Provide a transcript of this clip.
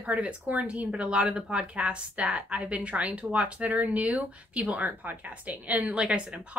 Part of it's quarantine, but a lot of the podcasts that I've been trying to watch that are new, people aren't podcasting. And like I said, in